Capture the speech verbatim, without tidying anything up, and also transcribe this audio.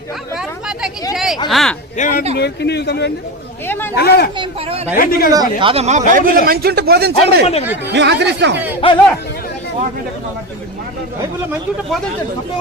భారత్ మాతాకి జై. ఆ. ఏమంటే మేము పర్వాలేదు. బైబిల్లో కాదమ్మా, బైబిల్లో మంచి ఉంటే బోధించండి, మేము ఆచరిస్తాం. బైబిల్లో మంచి ఉంటే బోధించండి. తప్పేముంది?